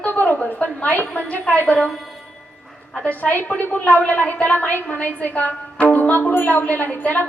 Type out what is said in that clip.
तो बरोबर, पण माईक म्हणजे काय बरं? आता शाईपडीकडून लावलेला आहे त्याला माईक म्हणायचंय का? धुमाकडून लावलेला आहे त्याला?